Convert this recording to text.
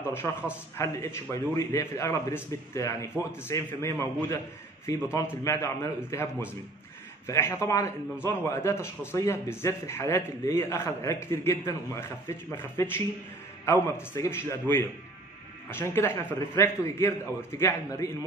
أقدر اشخص هل ال H. pylori اللي هي في الأغلب بنسبة يعني فوق 90% موجودة في بطانه المعدة وعامله له التهاب مزمن. فإحنا طبعا المنظار هو اداه تشخيصيه بالذات في الحالات اللي هي اخذ علاج كتير جدا وما خفتش أو ما بتستجيبش الأدوية. عشان كده إحنا في ال refractory GERD أو ارتجاع المريء.